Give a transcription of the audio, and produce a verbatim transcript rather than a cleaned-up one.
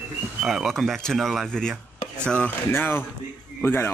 Alright, welcome back to another live video. So now we got an